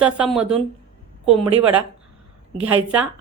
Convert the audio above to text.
असा मधून कोंबडी वडा घ्यायचा.